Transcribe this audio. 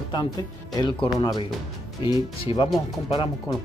Importante el coronavirus. Y si vamos, comparamos con los